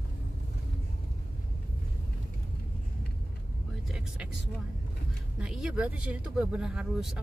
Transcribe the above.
Oh, itu XX1. Nah iya, berarti sini tuh benar-benar harus.